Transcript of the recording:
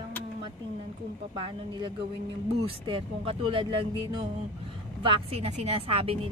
Matingnan kung paano nila gawin yung booster. Kung katulad lang din nung vaccine na sinasabi nila.